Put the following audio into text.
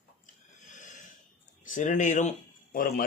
சிறுநீரும் ஒரு